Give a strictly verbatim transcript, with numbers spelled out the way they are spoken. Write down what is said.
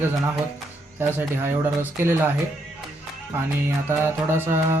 जण आहोत, त्यासाठी हा एवढा रस केलेला आहे. आणि आता थोडासा.